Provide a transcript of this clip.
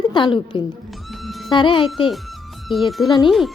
తలూపింది. సరే అయితే ఈ ఎద్దులని.